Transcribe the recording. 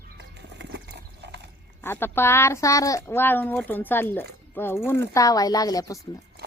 आता पार सार वाळून ओटून चाललं ऊन तावाय लागल्यापासून.